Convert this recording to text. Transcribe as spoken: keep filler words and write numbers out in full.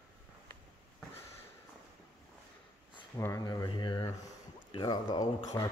Flooring over here. Got all the old carpet.